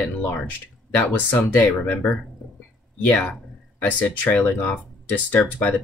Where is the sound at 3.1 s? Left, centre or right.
Centre.